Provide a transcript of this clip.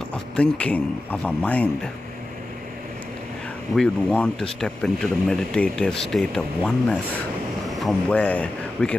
of thinking of our mind, we would want to step into the meditative state of oneness, from where we can